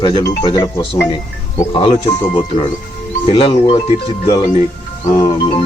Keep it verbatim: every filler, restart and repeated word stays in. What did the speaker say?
ప్రజలు, ప్రజల కోసం అని ఒక ఆలోచనతో పోతున్నాడు. పిల్లల్ని కూడా తీర్చిదిద్దాలని. ఆ,